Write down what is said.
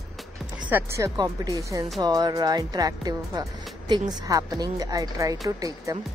Such competitions or interactive things happening, I try to take them.